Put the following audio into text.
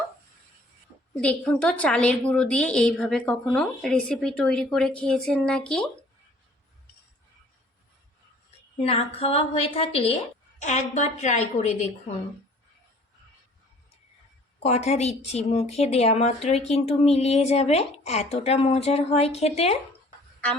দেখুন তো, চালের গুঁড়ো দিয়ে এইভাবে কখনো রেসিপি তৈরি করে খেয়েছেন নাকি? না খাওয়া হয়ে থাকলে একবার ট্রাই করে দেখুন। কথা দিচ্ছি, মুখে দেয়া মাত্রই কিন্তু মিলিয়ে যাবে, এতটা মজার হয় খেতে।